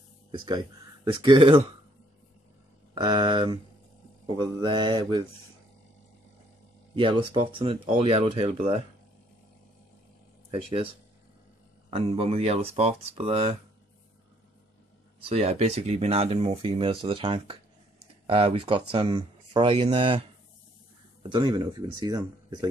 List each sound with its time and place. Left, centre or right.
0.3 s speech: centre
2.9 s speech: centre
7.0 s speech: right
10.5 s speech: right
15.1 s speech: right